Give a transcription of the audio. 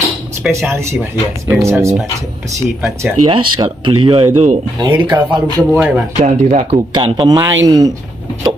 Spesialis sih, Mas, ya, spesialis baja, besi baja. Ya, kalau beliau itu Nah, ini galvalum semua ya, Mas. Jangan diragukan, pemain.